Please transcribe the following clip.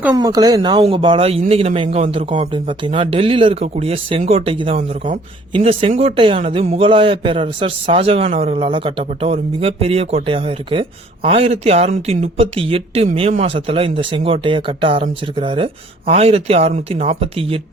வணக்கம் மக்களே, நான் உங்கள் பாலா. இன்னைக்கு நம்ம எங்கே வந்திருக்கோம் அப்படின்னு பார்த்தீங்கன்னா, டெல்லியில் இருக்கக்கூடிய செங்கோட்டைக்கு தான் வந்திருக்கோம். இந்த செங்கோட்டையானது முகலாய பேரரசர் ஷாஜகான் அவர்களால் கட்டப்பட்ட ஒரு மிகப்பெரிய கோட்டையாக இருக்கு. 1638 மே மாசத்துல இந்த செங்கோட்டையை கட்ட ஆரம்பிச்சிருக்கிறாரு. 1648.